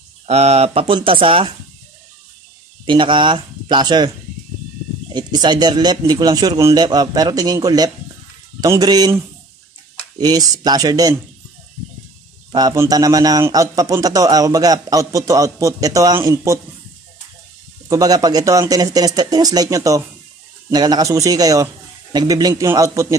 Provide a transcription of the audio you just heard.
Papunta sa pinaka flasher. It is either left, hindi ko lang sure kung left, pero tingin ko left. Itong green is flasher din. Papunta naman ng out, papunta to, kumbaga output to output. Ito ang input. Kumbaga pag ito ang tinest light nyo to, nakasusi kayo, nagbi-blink yung output nito.